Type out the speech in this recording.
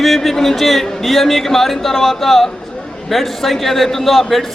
EVP నుంచి డిఎంఈకి మారిన తర్వాత బెడ్స్ సంఖ్య ఏదైతుందో ఆ బెడ్స్.